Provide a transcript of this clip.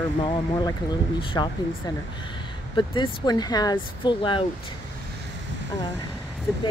Mall, more like a little wee shopping center. But this one has full out the